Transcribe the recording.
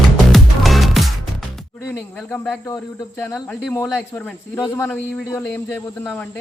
Good evening, welcome back to our YouTube channel Multi Moula Experiments. ఈ రోజు మనం ఈ వీడియోలో ఏం చేయబోతున్నామంటే,